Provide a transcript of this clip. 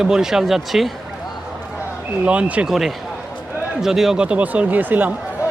বরিশাল যাচ্ছি লঞ্চে করে, যদিও গত বছর গিয়েছিলাম।